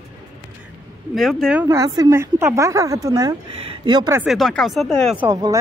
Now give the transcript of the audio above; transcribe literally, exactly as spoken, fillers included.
Meu Deus, mas assim mesmo tá barato, né? E eu preciso de uma calça dessa, ó, vou levar.